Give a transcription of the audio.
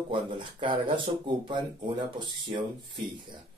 Cuando las cargas ocupan una posición fija.